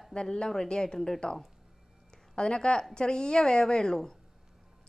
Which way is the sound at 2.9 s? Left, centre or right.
Left.